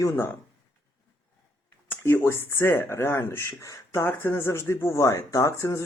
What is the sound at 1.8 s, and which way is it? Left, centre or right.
Speech, left.